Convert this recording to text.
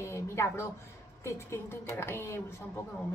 Mira, bro, que estoy intentando evolucionar un Pokémon.